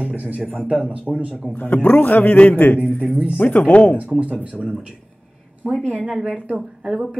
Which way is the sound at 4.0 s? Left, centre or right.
Right.